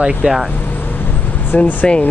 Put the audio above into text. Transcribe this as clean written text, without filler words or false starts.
Like that. It's insane.